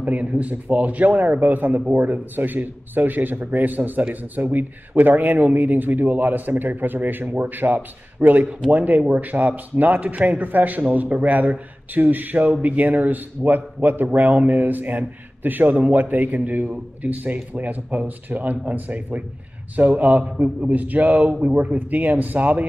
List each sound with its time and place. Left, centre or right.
0.0 s speech: right